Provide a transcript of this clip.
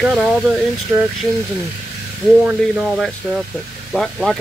Got all the instructions and warranty and all that stuff, but like